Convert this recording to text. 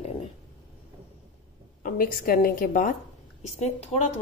लेना है। अब मिक्स करने के बाद इसमें थोड़ा थोड़ा।